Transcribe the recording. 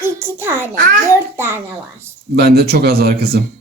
İki tane, dört tane var. Bende çok az var kızım.